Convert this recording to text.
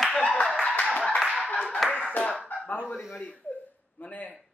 ଆରେ ସାର୍, ବାହୁବଲି ମାଡ଼ି। ମାନେ।